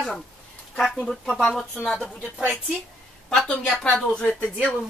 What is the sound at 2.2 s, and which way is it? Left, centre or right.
Speech, right.